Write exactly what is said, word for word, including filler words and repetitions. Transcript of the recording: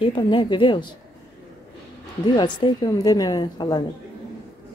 Και είπαν ναι, βεβαίως. Δύο Ατστέκεων δεν με χαλάνε.